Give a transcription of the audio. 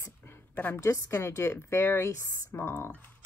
But I'm just going to do it very small.